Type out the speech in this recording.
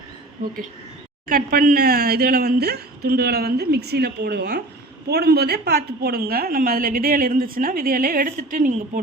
Okay, cut பண்ண இதுகளை வந்து துண்டுகளை வந்து மிக்சியில் போடுவோம். போடும்போதே பார்த்து போடுங்க. நம்ம அதில் விதைகள் இருந்துச்சுன்னா விதைகளை எடுத்துட்டு நீங்கள்.